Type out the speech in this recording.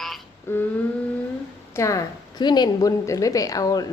อืมจ้าคือเน้นบนแต่เลยไปเอา